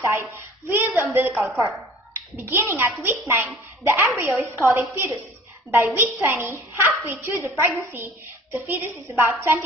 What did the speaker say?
Tied with the umbilical cord. Beginning at week 9, the embryo is called a fetus. By week 20, halfway through the pregnancy, the fetus is about 20